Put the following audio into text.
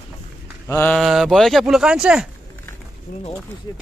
Boy aka, puli qancha? Pulini 67.